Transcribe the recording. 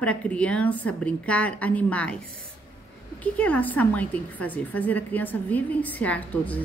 Para a criança brincar animais. O que que essa mãe tem que fazer? Fazer a criança vivenciar todos